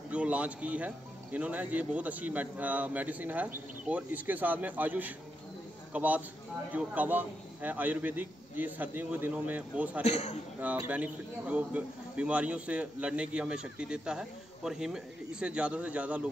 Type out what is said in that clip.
जो लॉन्च की है इन्होंने, ये बहुत अच्छी मेडिसिन है। और इसके साथ में आयुष कवाथ जो कवा है आयुर्वेदिक, ये सर्दियों के दिनों में बहुत सारे बेनिफिट जो बीमारियों से लड़ने की हमें शक्ति देता है और हम इसे ज़्यादा से ज़्यादा लोग।